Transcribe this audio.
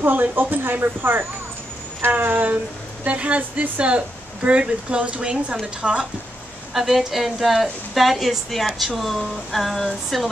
In Oppenheimer Park that has this bird with closed wings on the top of it, and that is the actual silhouette.